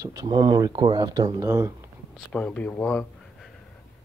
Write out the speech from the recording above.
So tomorrow I'm gonna record after I'm done. It's gonna be a while.